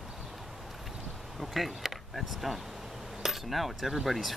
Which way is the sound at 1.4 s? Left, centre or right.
Centre.